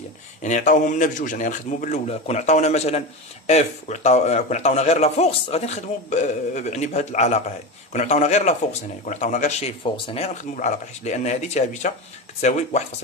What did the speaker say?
يعني عطاوهم لنا بجوج، يعني غنخدموا بالاولى. كون عطاونا مثلا F كون عطاونا غير la force غادي نخدموا يعني بهذه العلاقة هذه. كون عطاونا غير la force هنا، كون عطاونا غير شي force هنا غنخدموا بالعلاقة، حيت لأن هذه ثابتة كتساوي 1.